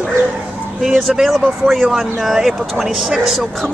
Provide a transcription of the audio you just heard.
He is available for you on April 26th, so come